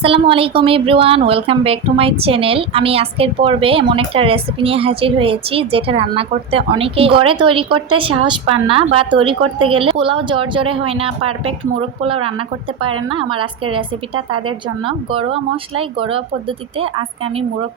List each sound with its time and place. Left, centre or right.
0.0 s a woman's voice: right